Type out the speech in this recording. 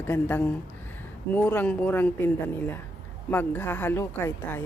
Gandang murang-murang tinda nila. Maghahalukay tayo.